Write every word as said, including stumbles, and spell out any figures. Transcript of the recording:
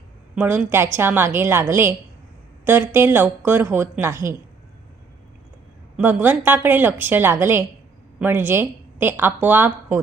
म्हणून त्याच्या मागे लागले तर ते लवकर होत नाही. भगवंताकडे लक्ष लागले म्हणजे ते आपोआप होते.